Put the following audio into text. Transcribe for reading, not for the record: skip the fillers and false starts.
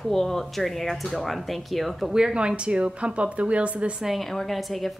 Cool journey I got to go on, thank you. But we're going to pump up the wheels of this thing and we're gonna take it for